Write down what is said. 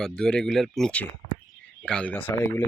দুয়ার এগুলোর নিচে গাছ গাছাড়া এগুলো।